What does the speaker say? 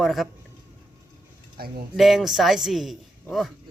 นะครับ แดงสายสี่โอ้